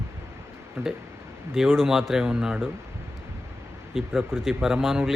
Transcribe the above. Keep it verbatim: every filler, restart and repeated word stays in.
అంటే దేవుడు మాత్రమే ఉన్నాడు. ఈ ప్రకృతి పరమాణువులు.